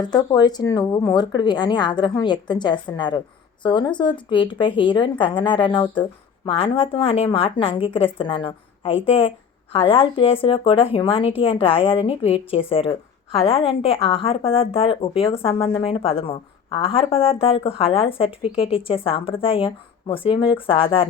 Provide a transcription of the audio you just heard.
ఎవరితో పోల్చినా నువ్వు మూర్ఖుడివి అని ఆగ్రహం వ్యక్తం చేస్తున్నారు. సోనూసూద్ ట్వీట్పై హీరోయిన్ కంగనా రనౌత్ మానవత్వం అనే మాటను అంగీకరిస్తున్నాను. అయితే హలాల్ ప్లేసులో కూడా హ్యుమానిటీ అని రాయాలని ట్వీట్ చేశారు. హలాల్ అంటే ఆహార పదార్థాల ఉపయోగ సంబంధమైన పదము. ఆహార పదార్థాలకు హలాల్ సర్టిఫికేట్ ఇచ్చే సాంప్రదాయం ముస్లింలకు సాధారణం.